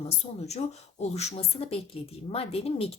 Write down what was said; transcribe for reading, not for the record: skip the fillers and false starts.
Sonucu oluşmasını beklediğim maddenin miktarı.